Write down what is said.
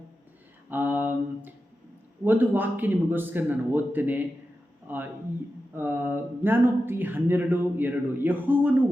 ಒಂದು ವಾಕ್ಯ ನಿಮಗೋಸ್ಕರ ನಾನು ಓದ್ತೇನೆ. ಜ್ಞಾನೋಕ್ತಿ 12:2. ಯೆಹೋವನು.